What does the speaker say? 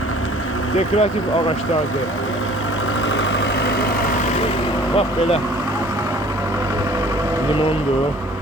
Dekorativ ağaclardır. Bax belə. Limondur.